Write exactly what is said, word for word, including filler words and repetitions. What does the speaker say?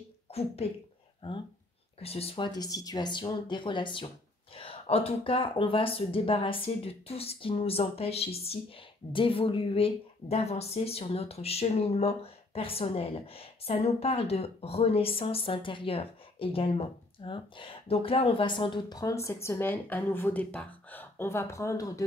coupé, hein, que ce soit des situations, des relations. En tout cas, on va se débarrasser de tout ce qui nous empêche ici d'évoluer, d'avancer sur notre cheminement personnel. Ça nous parle de renaissance intérieure également. Hein. Donc là, on va sans doute prendre cette semaine un nouveau départ. On va prendre de